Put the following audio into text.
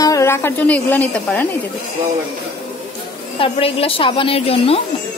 রাখার জন্য এগুলো নিতে পারেন। এই যে তারপরে এগুলো সাবানের জন্য।